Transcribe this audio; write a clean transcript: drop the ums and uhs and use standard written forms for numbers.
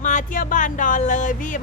มาเที่ยวบ้านดอนเลยพี่